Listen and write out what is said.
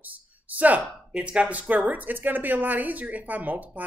So it's got the square roots. It's going to be a lot easier if I multiply